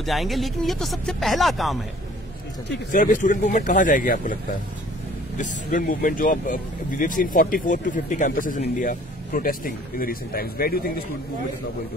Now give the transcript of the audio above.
जाएंगे, लेकिन ये तो सबसे पहला काम है। सर, अभी स्टूडेंट मूवमेंट कहाँ जाएगी आपको लगता है? This student movement जो अब we've seen 44 to 50 campuses in India protesting in the recent times. Where do you think the student movement is now going to?